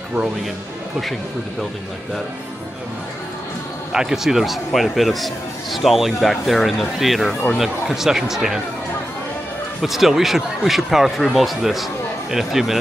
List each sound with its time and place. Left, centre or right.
3.9 s speech: centre
9.8 s speech: centre